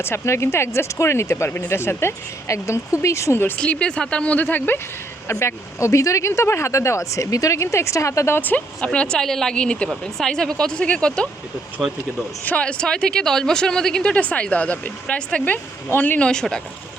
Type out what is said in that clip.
আছে, আপনারা কিন্তু অ্যাডজাস্ট করে নিতে পারবেন এটার সাথে। একদম খুবই সুন্দর স্লিভলেস হাতার মধ্যে থাকবে। আর ব্যাক ও ভিতরে কিন্তু আবার হাতা দেওয়া আছে, ভিতরে কিন্তু এক্সট্রা হাতা দেওয়া আছে, আপনারা চাইলে লাগিয়ে নিতে পারবেন। সাইজ হবে কত থেকে কত? এটা 6 থেকে 10। 6 থেকে 10 বছরের মধ্যে কিন্তু এটা সাইজ দেওয়া যাবে। প্রাইস থাকবে অনলি 900 টাকা।